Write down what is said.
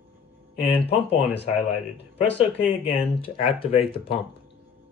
And pump on is highlighted. Press OK again to activate the pump.